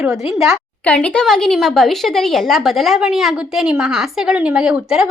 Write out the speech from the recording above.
ಇರೋದ್ರಿಂದ ಖಂಡಿತವಾಗಿ ನಿಮ್ಮ ಭವಿಷ್ಯದಲ್ಲಿ ಎಲ್ಲ ಬದಲಾವಣೆ ಆಗುತ್ತೆ. ನಿಮ್ಮ ಆಸೆಗಳು ನಿಮಗೆ ಉತ್ತರ.